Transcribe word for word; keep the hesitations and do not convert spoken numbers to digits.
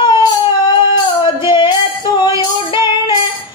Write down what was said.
जे तू उड़न।